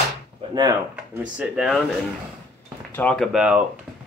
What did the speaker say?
But now, let me sit down and talk about